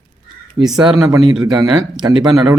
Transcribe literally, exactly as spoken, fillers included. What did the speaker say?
விசாரணை பண்ணிகிட்டு இருக்காங்க. கண்டிப்பாக நடவடிக்கை.